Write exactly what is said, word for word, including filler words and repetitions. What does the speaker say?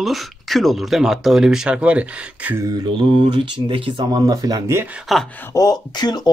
Olur? Kül olur değil mi? Hatta öyle bir şarkı var ya. Kül olur içindeki zamanla filan diye. Ha, o kül.